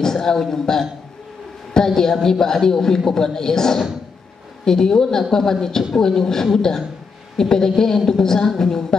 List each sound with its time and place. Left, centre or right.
0.0 s a man's voice: centre